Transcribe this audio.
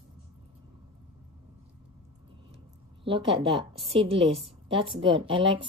Look at that. Seedless. That's good. I like